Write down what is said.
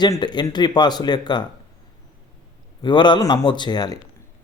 Entry పాసుల యొక్క వివరాలు నమోదు చేయాలి.